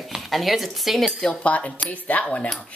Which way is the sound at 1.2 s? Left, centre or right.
Left.